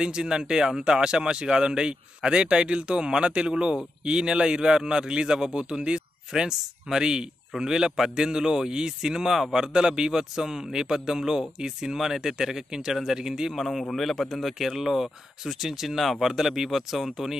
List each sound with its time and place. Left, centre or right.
0.0 s a man's voice: centre
13.6 s speech: centre